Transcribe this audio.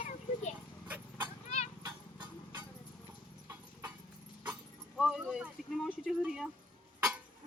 होय, तिकडे मावशीच्या घरी या.